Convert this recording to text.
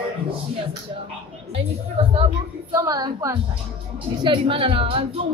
Chini ya kocha wangu. Kwa sababu sio mara ya kwanza nishalimana na wazungu.